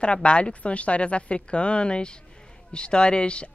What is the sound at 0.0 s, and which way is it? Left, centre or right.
Speech, left.